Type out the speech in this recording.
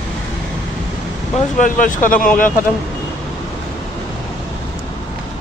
बस बस बस, खत्म हो गया, खत्म।